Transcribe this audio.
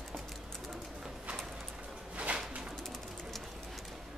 (no speech)